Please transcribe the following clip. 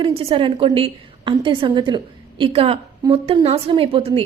అనుకోండి అంతే సంగతులు, ఇక మొత్తం నాశనం అయిపోతుంది.